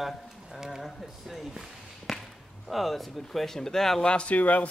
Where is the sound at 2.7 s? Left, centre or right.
Centre.